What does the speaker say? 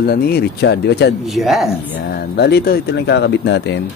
Na ni Richard. Di ba, Chad? Yes. Yan. Bali ito lang kakabit natin.